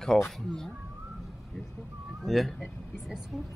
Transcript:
Kaufen. Ja. Ja. Ist es gut?